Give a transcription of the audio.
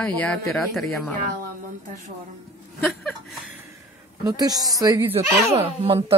Я оператор, я мама. Монтажером. Ну ты ж свои видео тоже монтажер.